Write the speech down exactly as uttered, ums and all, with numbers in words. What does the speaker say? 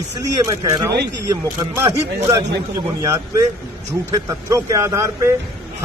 इसलिए मैं कह रहा हूं कि ये मुकदमा ही पूरा झूठ की बुनियाद पे, झूठे तथ्यों के आधार पे।